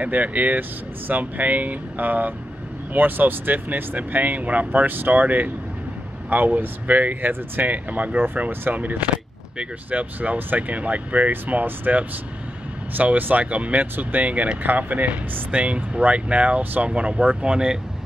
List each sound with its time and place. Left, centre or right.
0.0 s speech: right; by 17.7 s centre